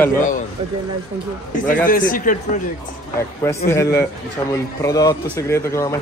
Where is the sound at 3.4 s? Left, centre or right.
Centre.